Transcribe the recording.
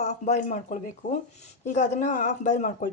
Half boil ಮಾಡ್ಕೊಳ್ಬೇಕು. ಈಗ ಅದನ್ನು ಹಾಫ್ ಬಾಯ್ಲ್ ಮಾಡ್ಕೊಳ್ತೀನಿ.